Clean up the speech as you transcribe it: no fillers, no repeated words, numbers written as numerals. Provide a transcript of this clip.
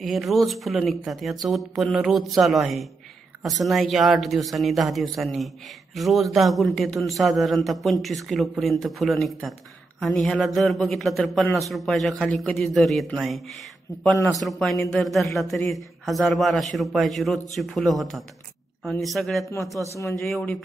हे रोज फुलं निघतात, याचं उत्पन्न रोज चालू आहे. असं नाही की 8 दिवसांनी 10 दिवसांनी, रोज 10 गुंठेतून साधारणतः 25 किलोपर्यंत फुलं निघतात. आणि ह्याला दर बघितला तर 50 रुपयाच्या खाली कधीच दर येत नाही. 50 रुपयाने दर धरला तरी 1000-1200 रुपयाची रोजची फुलं होतात. आणि सगळ्यात महत्त्वाचं म्हणजे एवढी.